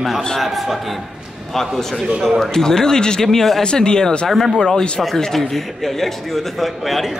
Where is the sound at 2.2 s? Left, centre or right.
Centre.